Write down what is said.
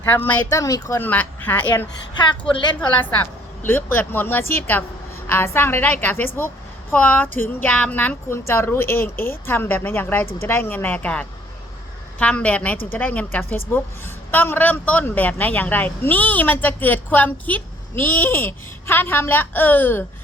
ทำไมต้องมีคนมาหาแอน ถ้าคุณเล่นโทรศัพท์ หรือเปิดโหมดมืออาชีพกับ สร้างรายได้กับ Facebook พอถึงยามนั้นคุณจะรู้เอง เอ๊ะทำแบบไหนอย่างไรถึงจะได้เงินในอากาศ ทำแบบไหนถึงจะได้เงินกับ Facebook ต้องเริ่มต้นแบบไหนอย่างไร นี่มันจะเกิดความคิดนี่ ถ้าทำแล้ว เออ